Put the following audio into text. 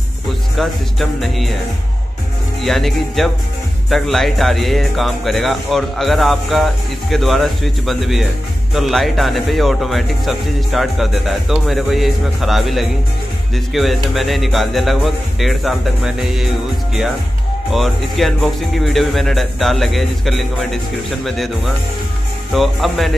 उसका सिस्टम नहीं है, यानी कि जब तक लाइट आ रही है ये काम करेगा, और अगर आपका इसके द्वारा स्विच बंद भी है तो लाइट आने पे ये ऑटोमेटिक सब चीज़ स्टार्ट कर देता है। तो मेरे को ये इसमें ख़राबी लगी, जिसकी वजह से मैंने निकाल दिया। लगभग 1.5 साल तक मैंने ये यूज़ किया और इसकी अनबॉक्सिंग की वीडियो भी मैंने डाल लगी है, जिसका लिंक मैं डिस्क्रिप्शन में दे दूँगा। तो अब मैंने